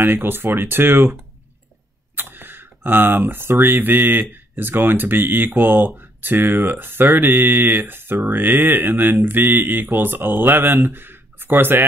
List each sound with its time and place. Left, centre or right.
0.0 s speech: right
2.1 s speech: right